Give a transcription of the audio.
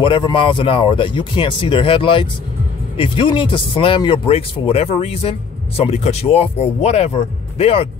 Whatever miles an hour that you can't see their headlights, if you need to slam your brakes for whatever reason, somebody cuts you off or whatever, they are